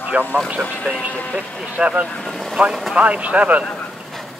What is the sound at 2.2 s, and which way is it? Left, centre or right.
Speech, centre.